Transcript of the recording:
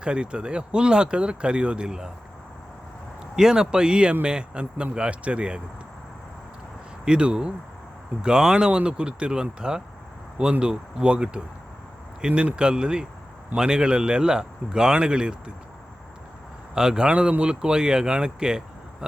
ಕರೀತದೆ, ಹುಲ್ಲು ಹಾಕಿದ್ರೆ ಕರಿಯೋದಿಲ್ಲ. ಏನಪ್ಪ ಈ ಎಮ್ಮೆ ಅಂತ ನಮ್ಗೆ ಆಶ್ಚರ್ಯ ಆಗುತ್ತೆ. ಇದು ಗಾಣವನ್ನು ಕುರಿತಿರುವಂತಹ ಒಂದು ಒಗಟು. ಹಿಂದಿನ ಕಾಲದಲ್ಲಿ ಮನೆಗಳಲ್ಲೆಲ್ಲ ಗಾಣಗಳಿರ್ತಿದ್ವು. ಆ ಗಾಣದ ಮೂಲಕವಾಗಿ ಆ ಗಾಣಕ್ಕೆ.